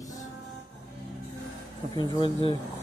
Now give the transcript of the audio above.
Hope you enjoyed the